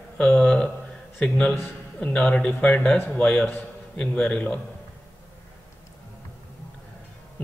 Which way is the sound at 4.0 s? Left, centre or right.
Centre.